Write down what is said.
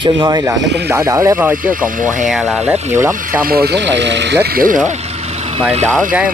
Xuân thôi là nó cũng đỡ đỡ lép thôi, chứ còn mùa hè là lép nhiều lắm, sau mưa xuống là lép dữ nữa. Mà đỡ cái.